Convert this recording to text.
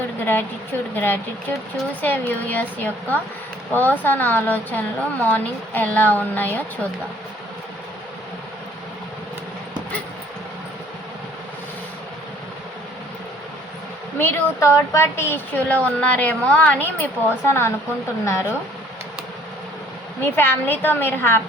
Gratitude, gratitude. చూసే viewers యొక్క person ఆలోచనలు మార్నింగ్ ఎలా ఉన్నాయో చూద్దాం. మీరు థర్డ్ పార్టీ ఇష్యూలో ఉన్నారేమో అని మీ పర్సన్ అనుకుంటున్నారు. మీ ఫ్యామిలీతో మీరు హ్యాపీ.